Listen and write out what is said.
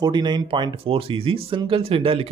149.4 cc single cylinder.